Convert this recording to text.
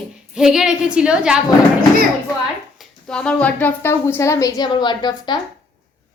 হেগে রেখেছিল, যা বলে মানে কি বলবো আর। তো আমার ওয়ার্ড্রপটাও গুছালাম, এই যে আমার ওয়ার্ড্রপটা।